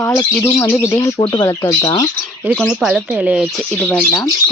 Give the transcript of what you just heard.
இதுவும் வந்து விதைகள் போட்டு வளர்த்தது தான். இது கொஞ்சம் பழுத்த இலையாயிடுச்சு, இது வேண்டாம்.